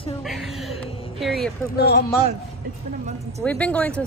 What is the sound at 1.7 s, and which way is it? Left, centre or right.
Speech, left.